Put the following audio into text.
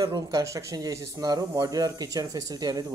Room construction చేసిస్తున్నారు. Modular kitchen facility అనేది.